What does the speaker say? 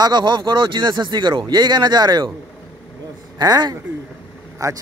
का खौफ करो, चीज़ें सस्ती करो, यही कहना चाह रहे हो हैं? अच्छा।